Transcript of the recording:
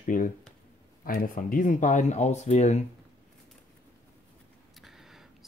Eine von diesen beiden auswählen.